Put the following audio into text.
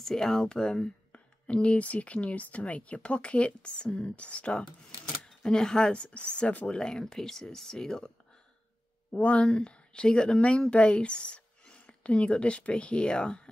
The album, and these you can use to make your pockets and stuff. And it has several layering pieces. So you got one, so you got the main base, then you got this bit here.